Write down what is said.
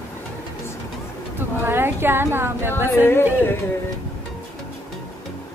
तुम्हारा क्या नाम है? बसंती।